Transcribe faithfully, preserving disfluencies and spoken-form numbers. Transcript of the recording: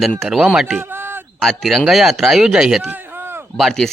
કરવા માટે આ તિરંગા યાત્રા યોજાઈ હતી. ભારતીય.